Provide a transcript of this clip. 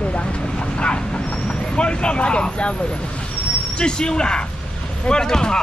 来，我跟你讲啊，这箱啦，我跟你讲啊。